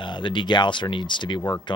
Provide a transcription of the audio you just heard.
The degausser needs to be worked on.